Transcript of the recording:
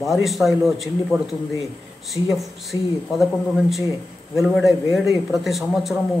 భారీ స్థాయిలో చిల్లి పడుతుంది. CFC-11 నుంచి వెలువడే వేడి ప్రతి సంవత్సరము.